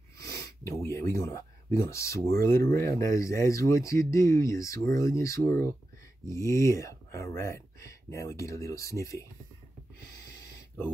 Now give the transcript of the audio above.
Oh yeah, we're gonna swirl it around. That's what you do. You swirl and you swirl. Yeah. All right. Now we get a little sniffy. Oh.